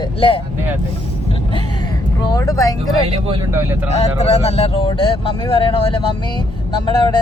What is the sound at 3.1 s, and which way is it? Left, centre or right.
Speech, centre.